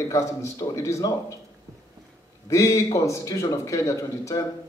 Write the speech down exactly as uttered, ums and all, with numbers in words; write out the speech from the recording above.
Cast in stone. It is not. The Constitution of Kenya twenty ten.